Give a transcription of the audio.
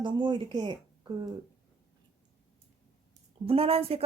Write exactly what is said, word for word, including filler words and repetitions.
너무 이렇게 그 무난한 색깔.